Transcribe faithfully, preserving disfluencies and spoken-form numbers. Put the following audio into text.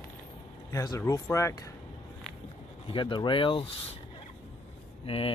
It has a roof rack. You got the rails, and